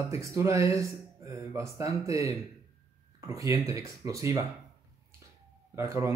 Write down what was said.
La textura es bastante crujiente, explosiva. La